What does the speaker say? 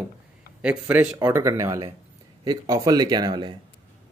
एक fresh order करने वाले हैं, एक ऑफ़र लेके आने वाले हैं।